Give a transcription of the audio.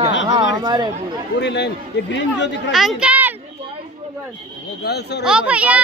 हाँ, हमारे पूरी लाइन। ये ग्रीन जो दिख रहा है अंकल, वो गर्ल्स और ओ भैया।